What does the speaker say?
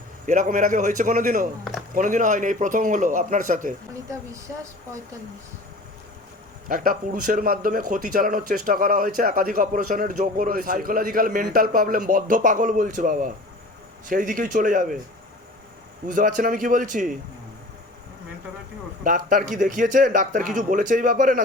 এরকম এর আগে হয়েছে কোনোদিনও? কোনোদিনও হয়নি, এই প্রথম হলো আপনার সাথে। অনিতা বিশ্বাস, 45। একটা পুরুষের মাধ্যমে ক্ষতি চালানোর চেষ্টা করা হয়েছে, একাধিক অপারেশনের যোগ্য রয়েছে, psychological mental problem, বদ্ধ পাগল বলছে বাবা, সেই দিকেই চলে যাবে। বুঝতে পারছেন আমি কি বলছি? মেন্টালিটি। ডাক্তার কি দেখিয়েছে? ডাক্তার কিছু বলেছে এই ব্যাপারে না?